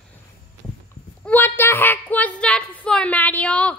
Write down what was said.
What the heck was that for, Mario?